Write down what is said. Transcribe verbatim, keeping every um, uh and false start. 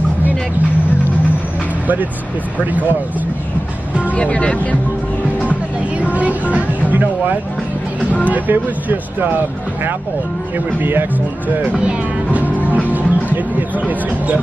Here, Nick. But it's it's pretty close. Do you have your napkin? You know what? If it was just um, apple, it would be excellent too. Yeah. It, it's, it's the,